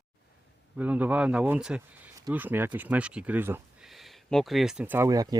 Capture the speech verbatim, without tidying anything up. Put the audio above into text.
Wylądowałem na łące, już mnie jakieś meszki gryzą. Mokry jestem cały jak nie.